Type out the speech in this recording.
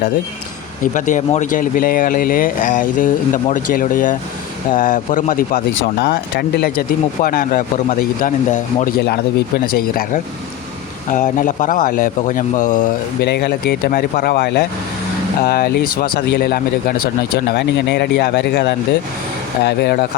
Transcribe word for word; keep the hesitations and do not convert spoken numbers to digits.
இப்போதைய மோடிச்சைல் விலைகளிலே அஹ், இது இந்த மோடிச்சைலுடைய பெறுமதி பார்த்தீங்க சொன்னால் ரெண்டு லட்சத்தி முப்பதாயிரம் ரூபாய் பெறுமதிக்கு தான் இந்த மோடிச்சைலானது விற்பனை செய்கிறார்கள். அஹ், நல்ல பரவாயில்ல. இப்போ கொஞ்சம் அஹ், விலைகளுக்கு ஏற்ற மாதிரி பரவாயில்ல. லீஸ் வசதிகள் எல்லாமே இருக்குன்னு சொன்ன சொன்னவன். நீங்கள் நேரடியாக வருகை தந்து அஹ், இவரோட.